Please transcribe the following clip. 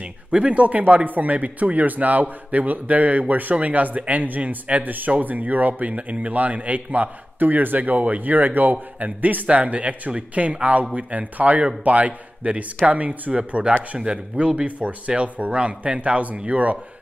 We've been talking about it for maybe 2 years now. They were showing us the engines at the shows in Europe, in Milan, in EICMA, 2 years ago, a year ago, and this time they actually came out with an entire bike that is coming to a production that will be for sale for around 10,000 euro.